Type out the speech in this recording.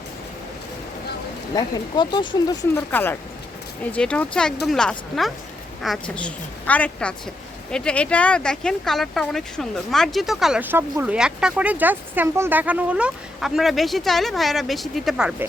দেখেন কত সুন্দর সুন্দর কালার। এই যে এটা হচ্ছে একদম লাস্ট না? আচ্ছা, আরেকটা আছে। এটা এটা দেখেন কালারটা অনেক সুন্দর, মার্জিত কালার সবগুলোই। একটা করে জাস্ট স্যাম্পল দেখানো হলো, আপনারা বেশি চাইলে ভাইয়ারা বেশি দিতে পারবে।